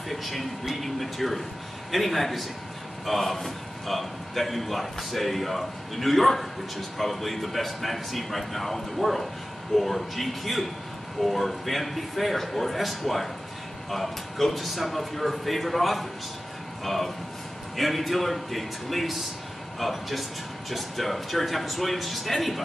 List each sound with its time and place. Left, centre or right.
0.1 s a man's voice: centre